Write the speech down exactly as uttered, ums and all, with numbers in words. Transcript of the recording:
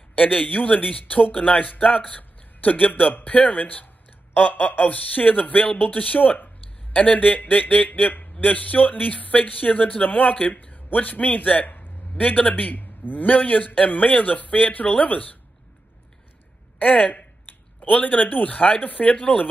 And they're using these tokenized stocks to give the appearance of, of, of shares available to short. And then they, they, they, they, they're shorting these fake shares into the market, which means that they're gonna be millions and millions of fair to delivers. And all they're gonna do is hide the fair to deliver.